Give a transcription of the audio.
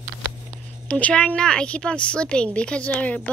I'm trying not. I keep on slipping because our